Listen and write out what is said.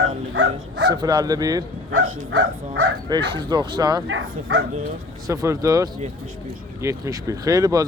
51 051 590 590 04 04 71. 71. Xeyirli bazar.